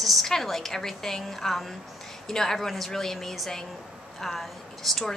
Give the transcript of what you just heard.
This is kind of like everything. You know, everyone has really amazing store.